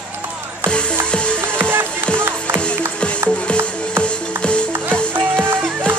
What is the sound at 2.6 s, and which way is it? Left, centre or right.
Music, left.